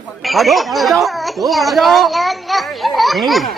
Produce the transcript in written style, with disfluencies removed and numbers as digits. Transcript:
ଶୁଣିବୁ।